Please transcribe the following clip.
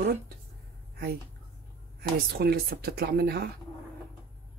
برد. هاي السخونة لسه بتطلع منها.